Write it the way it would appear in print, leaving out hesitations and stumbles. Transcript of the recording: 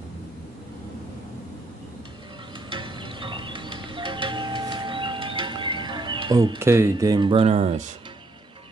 Okay, Game Burners.